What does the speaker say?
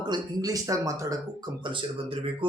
ಮಕ್ಕಳು ಇಂಗ್ಲೀಷ್ದಾಗ ಮಾತಾಡೋಕ್ಕೂ ಕಂಪಲ್ಸರಿ ಬಂದಿರಬೇಕು.